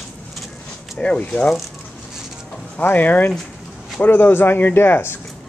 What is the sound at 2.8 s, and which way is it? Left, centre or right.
Speech, left.